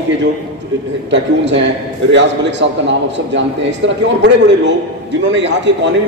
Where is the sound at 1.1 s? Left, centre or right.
Right.